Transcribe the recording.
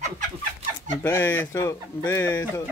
Besok, besok.